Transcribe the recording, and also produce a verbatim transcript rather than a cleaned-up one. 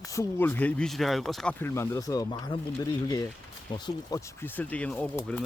수국을 위주로 해가지고 카페를 만들어서 많은 분들이 그게 뭐 수국 꽃이 피을 적에는 오고 그러는.